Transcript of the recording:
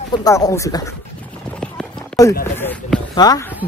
Punta ako sila. Ay. Ha?